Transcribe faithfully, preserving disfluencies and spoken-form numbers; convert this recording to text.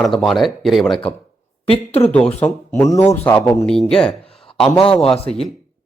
ஆனந்தமான இறைவணக்கம். பித்ரு தோஷம், முன்னோர் சாபம் நீங்க அமாவாசையில்.